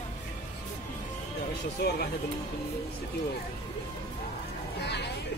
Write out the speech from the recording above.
غش صور احنا بالسيتي ووك.